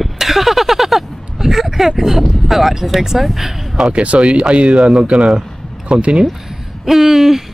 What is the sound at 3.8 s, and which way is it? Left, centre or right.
Speech, centre.